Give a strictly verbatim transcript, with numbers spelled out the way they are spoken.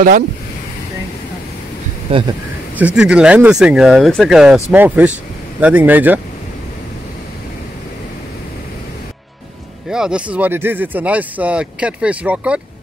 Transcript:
Well done. Thanks. Just need to land this thing. Uh, looks like a small fish, nothing major. Yeah, this is what it is. It's a nice uh, catface rockcod.